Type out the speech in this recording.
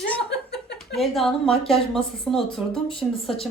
Yelda'nın makyaj masasına oturdum. Şimdi saçımı